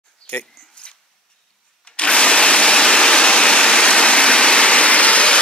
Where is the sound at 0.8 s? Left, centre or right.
Left.